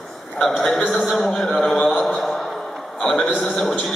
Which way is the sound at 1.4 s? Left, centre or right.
Centre.